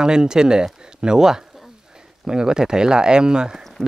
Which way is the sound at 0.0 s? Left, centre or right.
Centre.